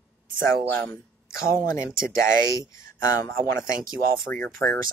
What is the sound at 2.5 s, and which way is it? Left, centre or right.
Speech, left.